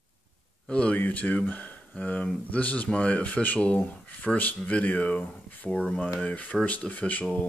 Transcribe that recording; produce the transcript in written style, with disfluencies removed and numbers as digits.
Hello YouTube. This is my official first video for my first official